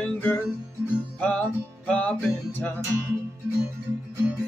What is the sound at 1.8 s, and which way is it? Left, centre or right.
Music, centre.